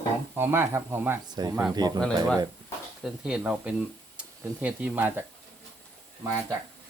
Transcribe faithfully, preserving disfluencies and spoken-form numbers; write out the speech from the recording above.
หอมหอมมากครับหอมมาก ใส่ หอมมาก เครื่องเทศ บอกได้เลยว่า ลงไปแบบ เครื่องเทศเราเป็นเครื่องเทศที่มาจากมาจาก